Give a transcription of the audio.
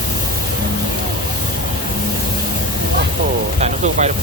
โอ้โหใส่น้ำซุปไป